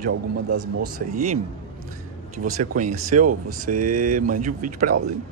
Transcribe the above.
De alguma das moças aí que você conheceu, você mande um vídeo pra ela, hein?